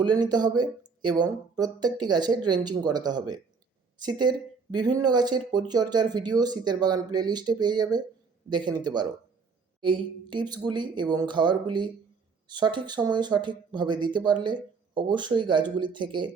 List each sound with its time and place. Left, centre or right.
0.0 s speech: centre